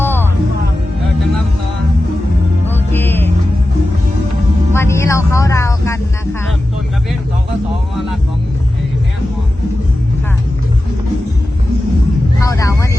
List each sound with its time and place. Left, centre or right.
0.0 s music: centre
2.6 s music: centre
4.7 s music: centre
12.4 s vehicle: centre